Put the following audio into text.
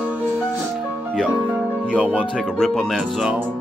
Yo, y'all want to take a rip on that zone?